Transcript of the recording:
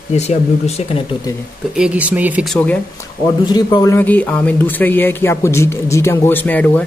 जैसे आप ब्लूटूथ से कनेक्ट होते थे। तो एक इसमें ये फिक्स हो गया। और दूसरी प्रॉब्लम है कि दूसरा ये है कि आपको Gcam Go इसमें ऐड हुआ है।